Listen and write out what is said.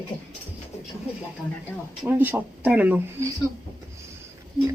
ഷൊത്താണെന്നോ?